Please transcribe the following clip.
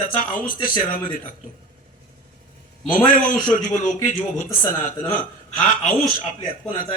त्याचा अंश त्या शरीरामध्ये टाकतो. ममैवांशो जीवलोके जीवभूत सनातन. हा अंश आपल्या कोणाचा?